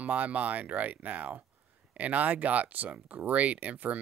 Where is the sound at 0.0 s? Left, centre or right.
Right.